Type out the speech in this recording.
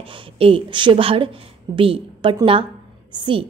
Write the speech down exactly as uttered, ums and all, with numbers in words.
A Sheohar, B Patna, C.